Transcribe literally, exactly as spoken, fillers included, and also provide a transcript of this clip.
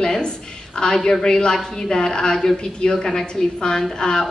Uh, you're very lucky that uh, your P T O can actually fund uh,